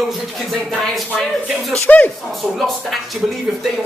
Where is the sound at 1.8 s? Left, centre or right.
Centre.